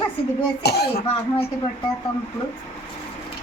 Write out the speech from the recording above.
సిదిపేసి పాకం అయితే పెట్టేస్తాం ఇప్పుడు.